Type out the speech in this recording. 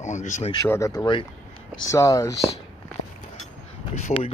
I want to just make sure I got the right size before we